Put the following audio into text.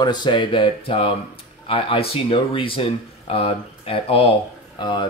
Want to say that I see no reason at all.